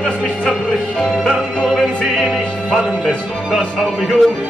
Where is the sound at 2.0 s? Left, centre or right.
Centre.